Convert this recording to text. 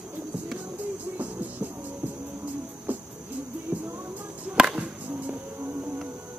Until we reach the shore. You be on my junkie too.